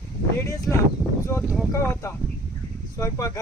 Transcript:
लेडीजला जो धोका होता स्वयंपाक.